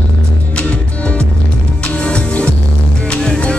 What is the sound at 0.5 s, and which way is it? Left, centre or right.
Music, left.